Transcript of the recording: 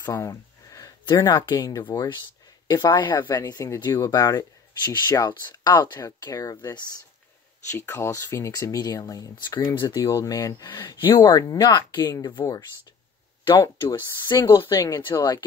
Phone. They're not getting divorced. If I have anything to do about it, she shouts, I'll take care of this. She calls Phoenix immediately and screams at the old man, You are not getting divorced. Don't do a single thing until I